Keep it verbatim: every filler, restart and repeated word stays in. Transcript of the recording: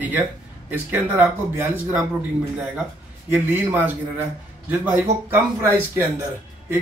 ठीक है। इसके अंदर आपको बयालीस ग्राम प्रोटीन मिल जाएगा। ये लीन मास गेनर है। जिस भाई को कम प्राइस के अंदर।